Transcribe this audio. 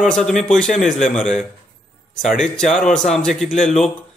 वर्सां तुमी पयशे मेजले मरे. 4.5 वर्सां आमचे कितले लोक.